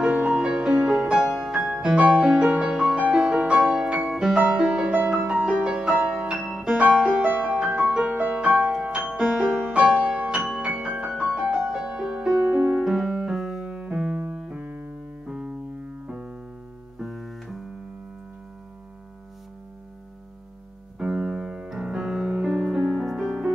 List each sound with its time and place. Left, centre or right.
0.0 s music: centre
2.0 s music: right
4.0 s music: centre
4.4 s music: centre
7.2 s music: right
7.6 s music: centre
13.7 s keyboard: centre
16.1 s piano: centre
17.0 s music: centre
21.0 s piano: centre
22.5 s music: centre